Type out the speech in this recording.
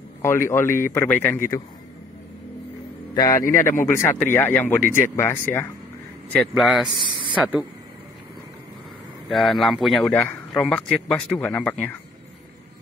Oli-oli perbaikan gitu. Dan ini ada mobil Satria yang body Jetbus ya. Jetbus 1. Dan lampunya udah rombak Jetbus 2 nampaknya.